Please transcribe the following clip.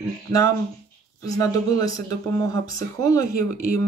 Нам знадобилася допомога психологів, і